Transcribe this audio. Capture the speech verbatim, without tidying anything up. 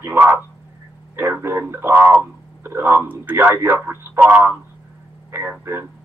Lots, and then um, um, the I D F responds, and then.